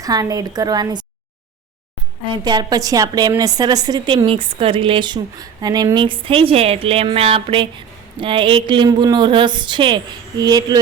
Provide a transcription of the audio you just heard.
ખાંડ એડ કરવાની અને ત્યાર પછી આપણે એમને સરસ રીતે મિક્સ કરી લેશું. અને મિક્સ થઈ જાય એટલે એમાં આપણે એક લીંબુનો રસ છે એ એટલો.